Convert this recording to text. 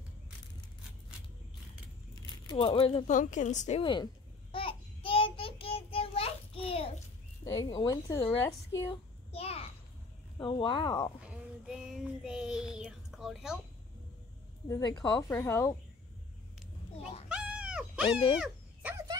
What were the pumpkins doing? But they get the rescue. They went to the rescue? Yeah. Oh, wow. And then they called help. Did they call for help? Yeah. Like, help! They did? Someone's